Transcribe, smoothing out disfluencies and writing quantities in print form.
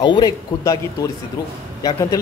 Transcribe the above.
ಅವರೇ ಖುದ್ದಾಗಿ ತೋರಿಸಿದರು. ಯಾಕಂತೇಳಿದ್ರೆ.